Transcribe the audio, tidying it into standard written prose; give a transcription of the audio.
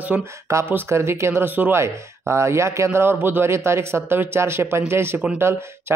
असून कापूस खरेदी केंद्र सुरू आहे. या केंद्रावर बुधवारी तारीख 27 485 क्विंटल.